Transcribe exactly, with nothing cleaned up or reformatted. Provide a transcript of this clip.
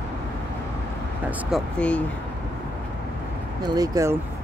That's got the illegal.